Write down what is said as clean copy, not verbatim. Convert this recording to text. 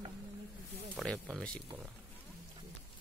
Padayappa music போடலாம்.